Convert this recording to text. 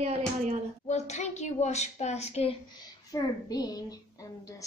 Well, thank you, Washbasket, for being in this.